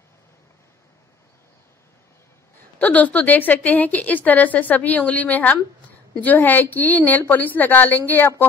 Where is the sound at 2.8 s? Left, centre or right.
Centre.